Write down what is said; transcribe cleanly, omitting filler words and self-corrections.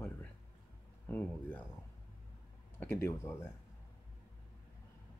Whatever. I'm gonna leave that alone. I can deal with all that.